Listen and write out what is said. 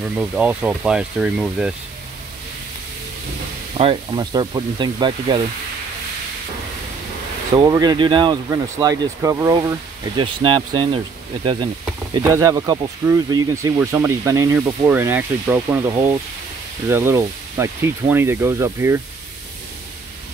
Removed also applies to remove this. All right, I'm gonna start putting things back together. So what we're gonna do now is we're gonna slide this cover over. It just snaps in. It does have a couple screws, but you can see where somebody's been in here before and actually broke one of the holes. There's a little like T20 that goes up here.